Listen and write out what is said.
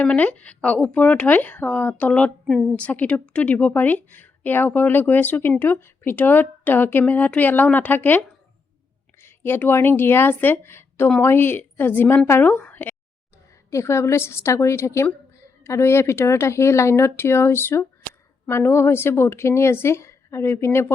মানে ওপৰত হয়, তলত চাকি ধূপটো দিব পাৰি। এয়া ওপৰলৈ গৈ আছোঁ, কিন্তু ভিতৰত কেমেৰাটো এলাউ নাথাকে, ইয়াত ৱাৰ্ণিং দিয়া আছে। তো মই যিমান পাৰোঁ দেখুৱাবলৈ চেষ্টা কৰি থাকিম। আৰু ইয়াৰ ভিতৰত আহি লাইনত থিয় হৈছোঁ, মানুহো হৈছে বহুতখিনি আজি। আৰু ইপিনে।